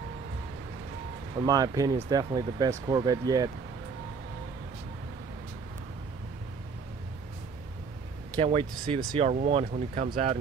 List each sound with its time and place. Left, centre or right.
1.4 s speech: centre
8.4 s speech: centre